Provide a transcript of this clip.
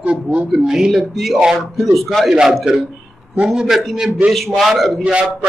को भूख नहीं लगती और फिर उसका इलाज करें। होम्योपैथी में बेशुमार अद्वियात।